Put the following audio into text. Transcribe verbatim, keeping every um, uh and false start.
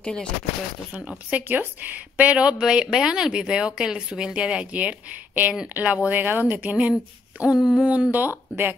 Que les repito, estos son obsequios, pero ve, vean el video que les subí el día de ayer en la bodega donde tienen un mundo de